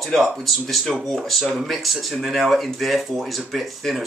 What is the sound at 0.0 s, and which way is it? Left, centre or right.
Speech, centre.